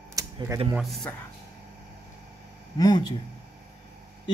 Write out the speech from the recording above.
Regardez-moi ça. Mon Dieu.